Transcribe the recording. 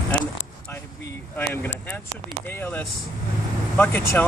And I am going to answer the ALS Bucket Challenge.